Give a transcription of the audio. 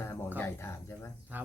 หมอใหญ่ถามใช่ไหม